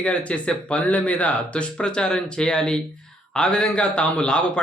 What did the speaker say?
గారు చేసే పనుల మీద దుష్ప్రచారం చేయాలి, ఆ విధంగా తాము.